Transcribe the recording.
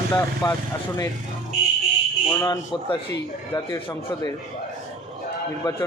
৫ আসনের মনোনয়ন প্রত্যাশী জাতীয় সংসদের নির্বাচন।